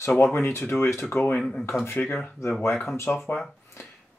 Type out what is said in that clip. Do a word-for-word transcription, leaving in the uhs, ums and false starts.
So what we need to do is to go in and configure the Wacom software.